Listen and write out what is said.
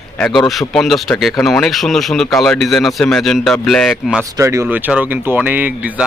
1150 টাকা। এখানে অনেক সুন্দর সুন্দর কালার ডিজাইন আছে, magenta, black, mustard yellow, এছাড়াও কিন্তু অনেক ডিজাইন।